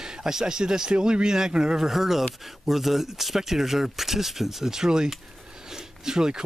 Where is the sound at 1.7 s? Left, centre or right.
Centre.